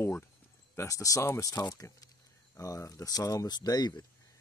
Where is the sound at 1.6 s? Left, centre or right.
Left.